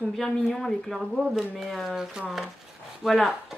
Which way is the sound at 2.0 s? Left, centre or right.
Centre.